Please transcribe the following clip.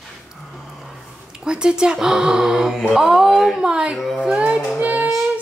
What did that? Oh my goodness.